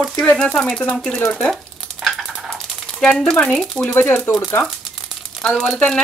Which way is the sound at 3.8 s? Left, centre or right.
Left.